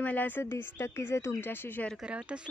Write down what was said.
मला असं दिसतं की जर तुमच्याशी शेअर करावं तर.